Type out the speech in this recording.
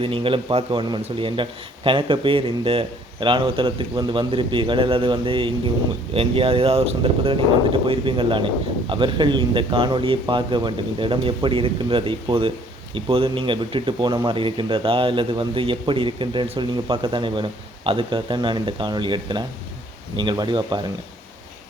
நீங்களும் பார்க்க வேணும்னு சொல்லி. என்றால் கணக்க பேர் இந்த இராணுவ தளத்துக்கு வந்திருப்பீர்கள், அல்லது வந்து இங்கே எங்கேயாவது ஏதாவது ஒரு சந்தர்ப்பத்தில் நீங்கள் வந்துட்டு போயிருப்பீங்களானே. அவர்கள் இந்த காணொலியை பார்க்க வேண்டும். இந்த இடம் எப்படி இருக்கின்றது, இப்போது நீங்கள் விட்டுட்டு போன மாதிரி இருக்கின்றதா அல்லது வந்து எப்படி இருக்கின்றேன்னு சொல்லி நீங்கள் பார்க்கத்தானே வேணும். அதுக்காகத்தான் நான் இந்த காணொலி எடுத்தேன். நீங்கள் வடிவாக பாருங்கள்.